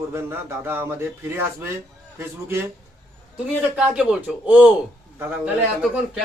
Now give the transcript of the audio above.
করবেন না, দাদা আমাদের ফিরে আসবে ফেসবুকে। তুমি এটা কাকে বলছো? ও দাদা তাহলে এতক্ষণ।